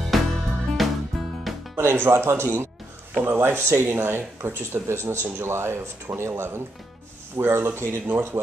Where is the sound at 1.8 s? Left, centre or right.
Right.